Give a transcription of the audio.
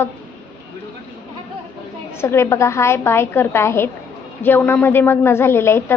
सगळे बघा hi bye करत आहेत. जेवणामध्ये मग्न झालेले आहेत. तर.